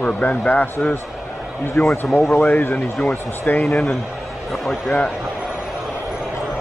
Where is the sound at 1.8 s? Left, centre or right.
Left.